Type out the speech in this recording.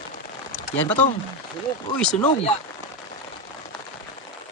Yan patong. Uy, sunog.